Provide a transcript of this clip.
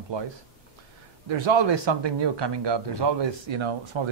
Employees. There's always something new coming up. There's always, some of